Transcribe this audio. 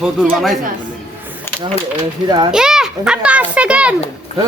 A R 5 second.